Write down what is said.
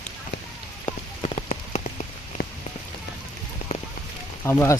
আমরা।